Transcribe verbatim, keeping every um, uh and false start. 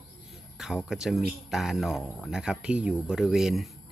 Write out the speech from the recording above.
เขาก็จะมีตาหน่อนะครับที่อยู่บริเวณ